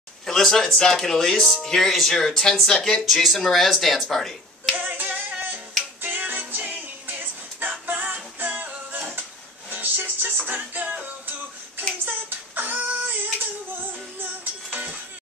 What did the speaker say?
Hey, Lissa, it's Zach and Elise. Here is your 10-second Jason Mraz dance party. Billie Jean is not my lover. She's just a girl who claims that I am the one.